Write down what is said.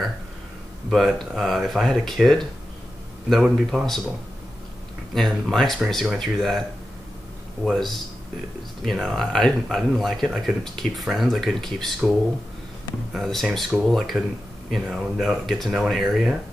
But if I had a kid, that wouldn't be possible. And my experience going through that was, you know, I didn't like it. I couldn't keep friends. I couldn't keep school, the same school. I couldn't, you know, get to know an area.